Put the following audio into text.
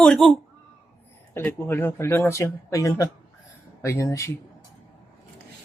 Aray ko. Aray ko, hala, hala na siya. Ayan na. Ayan na siya.